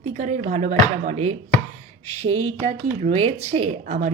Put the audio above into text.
সত্যিকারের ভালোবাসা বলে, সেইটা কি রয়েছে আমার?